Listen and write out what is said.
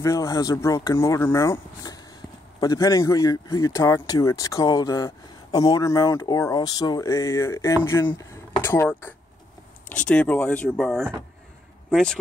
Has a broken motor mount, but depending who you talk to, it's called a motor mount or also a engine torque stabilizer bar. Basically,